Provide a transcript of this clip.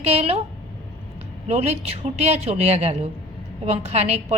এলো? ললিত ছুটিয়া চলিয়া গেল এবং খানিক পরে।